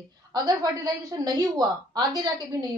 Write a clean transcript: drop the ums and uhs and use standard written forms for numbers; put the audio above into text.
अगर फर्टिलाइजेशन नहीं हुआ, आगे जाके भी नहीं।